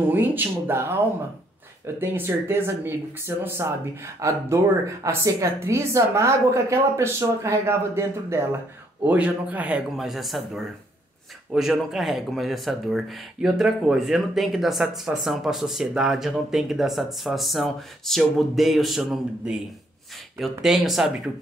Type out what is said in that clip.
No íntimo da alma, eu tenho certeza, amigo, que você não sabe a dor, a cicatriz, a mágoa que aquela pessoa carregava dentro dela. Hoje eu não carrego mais essa dor. Hoje eu não carrego mais essa dor. E outra coisa, eu não tenho que dar satisfação para a sociedade, eu não tenho que dar satisfação se eu mudei ou se eu não mudei. Eu tenho, sabe que o